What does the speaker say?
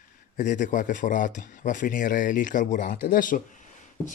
Vedete qua che forato, va a finire lì il carburante. Adesso.